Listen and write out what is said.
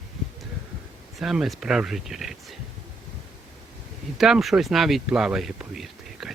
Саме справжнє джерельце. І там щось навіть плаває, повірте, якась.